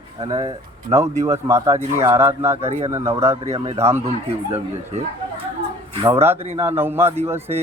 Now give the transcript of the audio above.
અને 9 દિવસ માતાજીની આરાધના કરી અને નવરાત્રિ અમે ધામધૂમથી ઉજવીએ છીએ. નવરાત્રિના નવમા દિવસે.